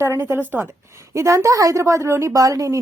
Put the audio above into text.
తెలుస్తోంది. ఇదంతా హైదరాబాద్ లోని బాలినేని.